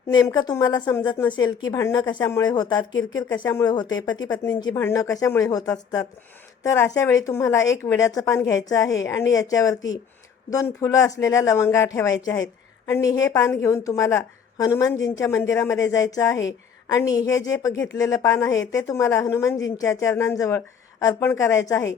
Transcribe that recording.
नेमकं तुम्हाला समजत नसेल की भांडणं कशामुळे होतात, किरकिर कशामुळे होते, पती पत्नींची भांडणं कशामुळे होत असतात, तर अशा वेळी तुम्हाला एक विड्याचं पान घ्यायचं आहे आणि याच्यावरती दोन फुलं असलेल्या लवंगा ठेवायच्या आहेत आणि हे पान घेऊन तुम्हाला हनुमानजींच्या मंदिरामध्ये जायचं आहे आणि हे जे घेतलेलं पान आहे ते तुम्हाला हनुमानजींच्या चरणांजवळ अर्पण करायचं आहे.